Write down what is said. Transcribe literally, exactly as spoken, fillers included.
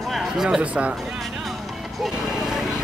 She knows what's up.